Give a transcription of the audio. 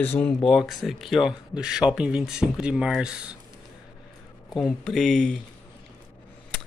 Mais um box aqui, ó, do Shopping 25 de Março. Comprei.